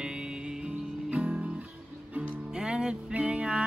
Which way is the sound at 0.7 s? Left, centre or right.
Right.